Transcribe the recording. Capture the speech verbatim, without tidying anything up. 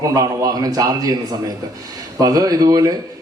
ഉണ്ടാണ് വാഹനം ചാർജ് ചെയ്യുന്ന സമയത്ത്. അപ്പം അത് ഇതുപോലെ.